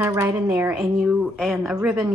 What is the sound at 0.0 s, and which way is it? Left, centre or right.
A woman's voice, centre.